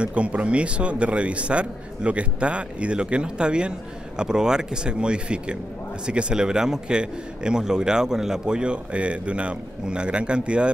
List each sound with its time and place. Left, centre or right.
0.0 s a man's voice: right